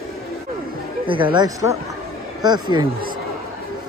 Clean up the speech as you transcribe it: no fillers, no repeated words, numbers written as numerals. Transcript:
There you go, Lace, look. Perfumes.